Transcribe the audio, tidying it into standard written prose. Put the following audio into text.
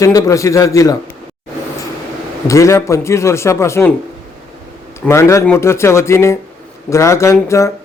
प्रचंड प्रतिसाद दिला. गेल्या 25 वर्षापासून मानराज मोटर्सच्या वतीने ग्राहकांचा.